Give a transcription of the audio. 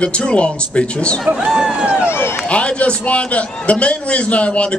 To two long speeches. I just wanted to, the main reason I wanted to